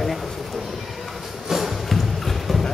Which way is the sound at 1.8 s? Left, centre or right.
Centre.